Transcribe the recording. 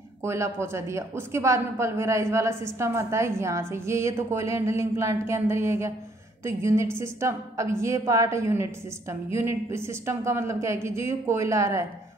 कोयला पहुंचा दिया। उसके बाद में पल्वराइज वाला सिस्टम आता है यहाँ से, ये तो कोयले हैंडलिंग प्लांट के अंदर ही है क्या। तो यूनिट सिस्टम, अब ये पार्ट है unit system. Unit system का मतलब क्या है कि जो ये कोयला आ रहा है।